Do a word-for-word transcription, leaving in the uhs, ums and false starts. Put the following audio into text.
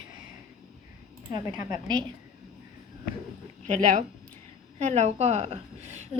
เราไปทำแบบนี้ เสร็จแล้ว ให้เราก็